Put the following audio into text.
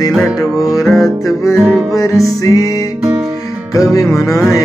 लट वो रात भर बरसी, कभी मनाए।